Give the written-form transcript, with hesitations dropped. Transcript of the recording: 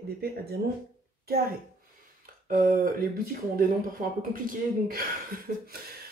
D'épées à diamant carré. Les boutiques ont des noms parfois un peu compliqués, donc.